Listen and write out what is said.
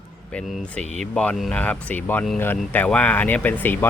เป็นสีบอลนะครับ สีบอลเงิน แต่ว่าอันนี้เป็นสีบอล